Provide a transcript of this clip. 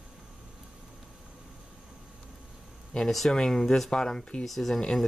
And assuming this bottom piece isn't in the